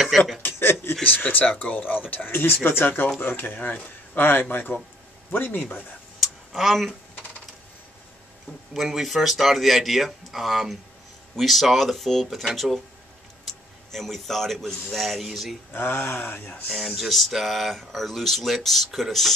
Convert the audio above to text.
Okay. He spits out gold all the time. He spits out gold? Okay, all right. All right, Michael. What do you mean by that? When we first thought of the idea, we saw the full potential, and we thought it was that easy. Ah, yes. And just our loose lips could have